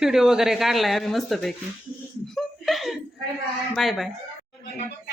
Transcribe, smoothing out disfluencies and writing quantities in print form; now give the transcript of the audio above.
Video वगैरे काढलाय आम्ही मस्तपैकी. Bye bye.